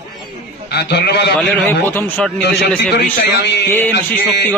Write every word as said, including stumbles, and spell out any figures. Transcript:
হ্যাঁ, ধন্যবাদ দলের হয়ে প্রথম শট নিতে চলেছে বিশ্ব কেএমসি শক্তিগড়।